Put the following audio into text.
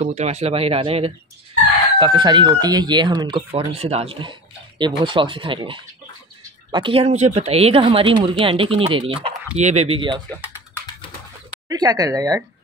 कबूतर माशाल्लाह बाहर आ रहे हैं। इधर काफ़ी सारी रोटी है, ये हम इनको फ़ौरन से डालते हैं, ये बहुत शौक से खाएंगे। बाकी यार मुझे बताइएगा हमारी मुर्गियाँ अंडे क्यों नहीं दे रही हैं। ये बेबी गया उसका, क्या कर रहा है यार।